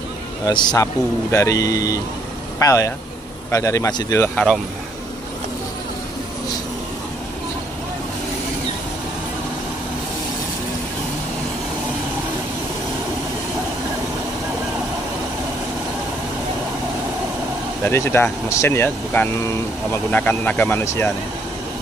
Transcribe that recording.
Sapu dari pel ya, pel dari Masjidil Haram. Jadi sudah mesin ya, bukan menggunakan tenaga manusia nih.